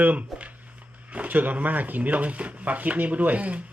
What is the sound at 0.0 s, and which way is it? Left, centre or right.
Speech, right.